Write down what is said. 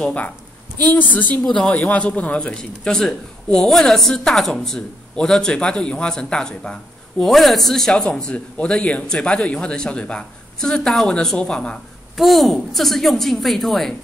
说法，因食性不同而演化出不同的嘴型。就是我为了吃大种子，我的嘴巴就演化成大嘴巴；我为了吃小种子，我的嘴巴就演化成小嘴巴。这是达尔文的说法吗？不，这是用进废退。